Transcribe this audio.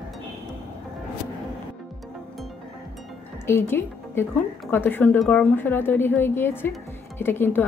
এই যে দেখুন কত সুন্দর গরম মশলা তৈরি হয়ে গিয়েছে। এটা কিন্তু